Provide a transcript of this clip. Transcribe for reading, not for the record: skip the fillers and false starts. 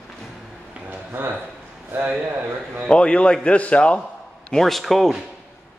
Uh-huh. Yeah, I recognize. Oh, you like this, Sal? Morse code.